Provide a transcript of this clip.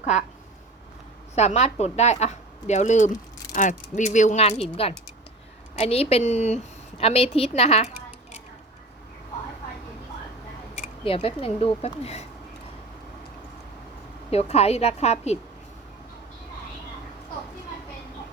ค่ะ สามารถปลดได้อ่ะ เดี๋ยวลืม อ่ะ รีวิวงานหินก่อน อันนี้เป็น amethyst นะคะ เดี๋ยวแป๊บหนึ่งดูแป๊บนึง เดี๋ยวขายราคาผิด